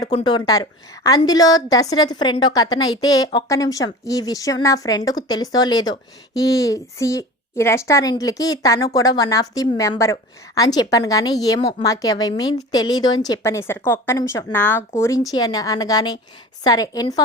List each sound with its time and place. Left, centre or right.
0.0 s a woman's voice: centre